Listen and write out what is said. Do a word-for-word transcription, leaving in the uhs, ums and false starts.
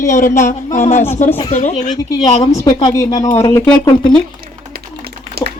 ಅವರನ್ನ ಆ, ನಾವು ಸ್ಮರಿಸ್ತೇವೆ. ವೇದಿಕೆಗೆ ಆಗಮಿಸಬೇಕಾಗಿ ನಾನು ಅವರಲ್ಲಿ ಕೇಳ್ಕೊಳ್ತೀನಿ.